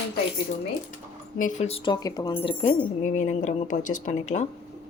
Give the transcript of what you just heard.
Type இதுவுமே full stock இப்போ வந்திருக்கு. இதுவுமே வேணுங்கிறவங்க பர்ச்சேஸ் பண்ணிக்கலாம்.